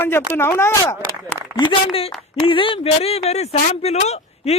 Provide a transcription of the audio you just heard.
అని చెప్తున్నా, అవునా కదా? ఇదండి, ఇది very very sample. ఈ.